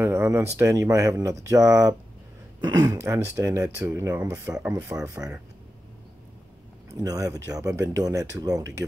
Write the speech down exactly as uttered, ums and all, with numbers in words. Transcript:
I understand you might have another job. I understand that too. You know, I'm a fi- I'm a firefighter. You know, I have a job. I've been doing that too long to give.